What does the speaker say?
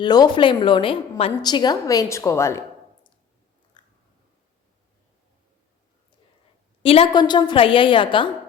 లో ఫ్లేమ్లోనే మంచిగా వేయించుకోవాలి. ఇలా కొంచెం ఫ్రై అయ్యాక